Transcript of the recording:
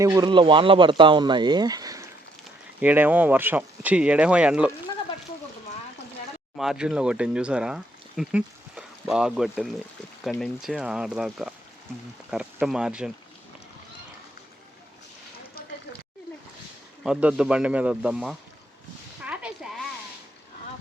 ఊర్లో వానలు పడతా ఉన్నాయి. ఏడేమో వర్షం, ఏడేమో ఎండలు. మార్జిన్లో కొట్టింది చూసారా, బాగా కొట్టింది. ఇక్కడి నుంచి ఆడదాకా కరెక్ట్ మార్జిన్. వద్దొద్దు, బండి మీద వద్దమ్మా. ఆపేసా.